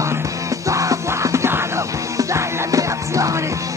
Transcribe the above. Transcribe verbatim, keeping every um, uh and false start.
Sono qualcuno delle mie azioni.